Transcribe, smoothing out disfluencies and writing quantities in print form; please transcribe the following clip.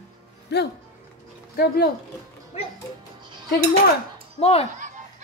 Blow. Go blow. Sige, more. More.